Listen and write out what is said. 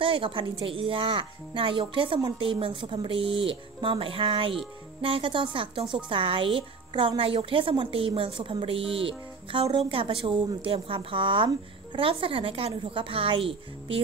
เอกพันธ์ อินใจเอื้อ นายกเทศมนตรีเมืองสุพรรณบุรี มอบหมายให้ นายขจรศักดิ์จงสุขใส รองนายกเทศมนตรีเมืองสุพรรณบุรี เข้าร่วมการประชุมเตรียมความพร้อม รับสถานการณ์อุทกภัย ปี